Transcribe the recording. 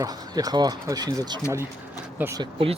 Jechała, ale się nie zatrzymali. Zawsze jak policja.